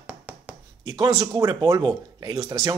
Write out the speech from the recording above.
Y con su cubrepolvo, la ilustración